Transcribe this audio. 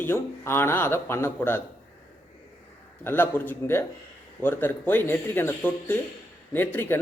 ஆனால் அதை பண்ணக்கூடாது. நல்லா புரிஞ்சுக்குங்க. ஒருத்தருக்கு போய் நெற்றிக்கண்ணை தொட்டு நெற்றிக்கண்ணை.